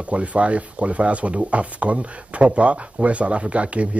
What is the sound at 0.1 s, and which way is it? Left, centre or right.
Speech, right.